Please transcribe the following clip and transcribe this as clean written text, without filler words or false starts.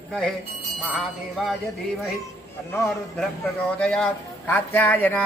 విద్మహే మహాదేవాయ ధీమహి తన్నో రుద్ర ప్రచోదయాత్. కాత్యాయన.